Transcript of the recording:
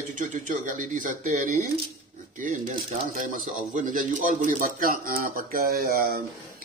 Cucuk-cucuk kat lidi sate ni. Okey, and then sekarang saya masuk oven aja. You all boleh bakar pakai.